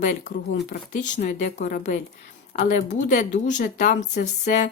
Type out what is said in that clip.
Кругом практично йде корабель. Але буде дуже там це все.